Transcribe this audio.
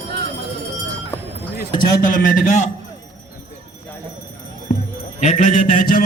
చేతుల మీదుగా ఎడ్ల జత.